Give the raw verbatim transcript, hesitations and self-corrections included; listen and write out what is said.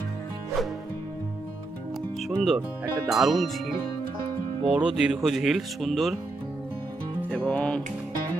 সুন্দর একটা দারুণ ঝিল, বড় দীর্ঘ ঝিল, সুন্দর এবং।